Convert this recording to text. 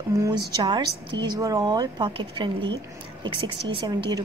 Mousse jars. These were all pocket friendly, like 60-70.